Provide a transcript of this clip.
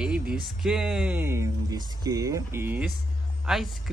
This game is ice.